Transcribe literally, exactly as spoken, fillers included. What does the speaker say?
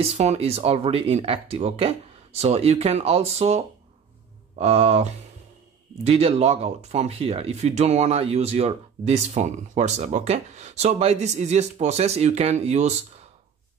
This phone is already inactive. Okay, so you can also uh, did a log out from here if you don't wanna use your this phone WhatsApp. Okay, so by this easiest process you can use.